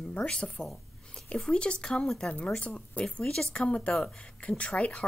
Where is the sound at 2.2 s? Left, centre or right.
Left.